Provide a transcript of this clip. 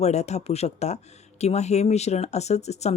वड्या थापू शकता किंवा हे मिश्रण असंच.